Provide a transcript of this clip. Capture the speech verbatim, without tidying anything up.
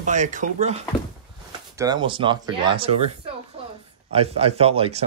By a cobra? Did I almost knock the glass Yeah, it was over? so close. I, I felt like something.